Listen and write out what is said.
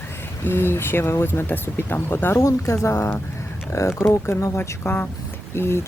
І ще ви візьмете собі там подарунки за кроки новачка. І